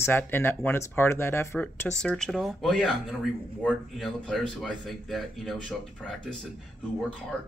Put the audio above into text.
Is that in that one it's part of that effort to search at all? Well, yeah, I'm going to reward, the players who I think that, show up to practice and who work hard.